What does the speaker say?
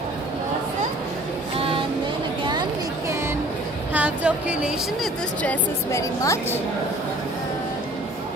And then again we can have the occlusion if the stress is very much.